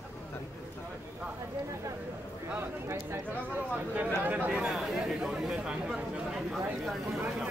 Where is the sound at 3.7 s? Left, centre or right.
Right.